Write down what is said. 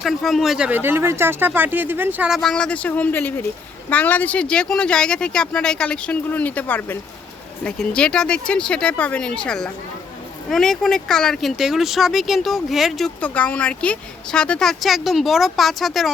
Confirm হয়ে যাবে। Delivery চার্জটা পাঠিয়ে দিবেন, সারা বাংলাদেশে হোম ডেলিভারি। বাংলাদেশের যে কোনো জায়গা থেকে আপনারা এই কালেকশনগুলো নিতে পারবেন। দেখেন, যেটা দেখছেন সেটাই পাবেন ইনশাল্লাহ। অনেক অনেক কালার কিন্তু, এগুলো সবই কিন্তু ঘেরযুক্ত গাউন আর কি। সাথে থাকছে একদম বড় 5 হাতের।